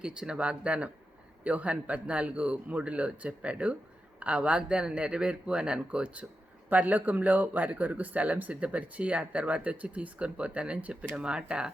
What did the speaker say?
ఇచ్చిన వాగ్దానం యోహాన్ 14:3లో చెప్పాడు. ఆ వాగ్దానం నెరవేర్పు అని అనుకోవచ్చు. పరలోకంలో వారి కొరకు స్థలం సిద్ధపరిచి ఆ తర్వాత వచ్చి తీసుకొని పోతానని చెప్పిన మాట.